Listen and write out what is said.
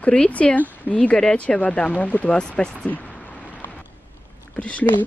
Укрытие и горячая вода могут вас спасти. Пришли.